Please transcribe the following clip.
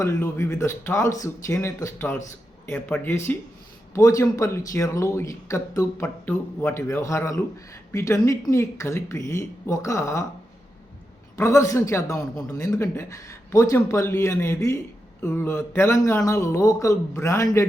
పోచంపల్లిలో వివిధ స్టాల్స్, చేనేత స్టాల్స్ ఏర్పాటు చేసి పోచంపల్లి చీరలు, ఇక్కత్తు, పట్టు వాటి వ్యవహారాలు వీటన్నిటినీ కలిపి ఒక ప్రదర్శన చేద్దాం అనుకుంటుంది. ఎందుకంటే పోచంపల్లి అనేది తెలంగాణ లోకల్ బ్రాండెడ్.